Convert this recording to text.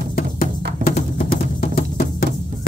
(no speech)